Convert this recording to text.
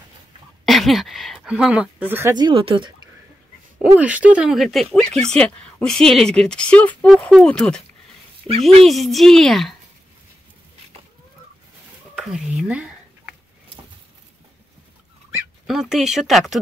Мама заходила тут. Ой, что там, говорит, утки все уселись, говорит, все в пуху тут. Везде. Куриная. Ну, ты еще так, тут.